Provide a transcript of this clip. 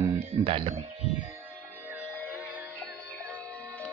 Dalem.